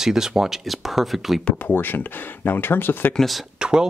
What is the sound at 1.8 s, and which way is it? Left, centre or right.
Speech, left.